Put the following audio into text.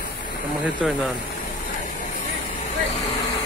Estamos retornando.